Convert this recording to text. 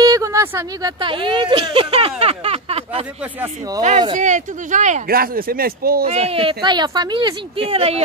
Nosso amigo Ataíde. Prazer conhecer a senhora. Prazer, tudo jóia? Graças a Deus, você é minha esposa. Epa, aí, ó, famílias inteiras aí,